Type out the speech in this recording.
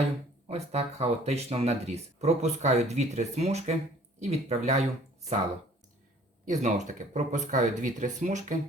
Ось так хаотично в надріз. Пропускаю 2-3 смужки і відправляю сало. І знову ж таки пропускаю 2-3 смужки.